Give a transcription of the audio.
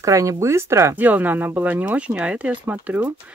Крайне быстро. Сделана она была не очень, а это я смотрю.